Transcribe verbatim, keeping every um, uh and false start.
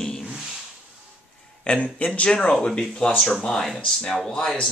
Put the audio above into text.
And in general, it would be plus or minus. Now, y is